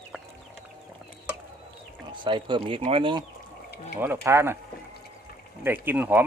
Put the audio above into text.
ใส่เพิ่มอีกน้อยนึง โหระพานะ ได้กลิ่นหอม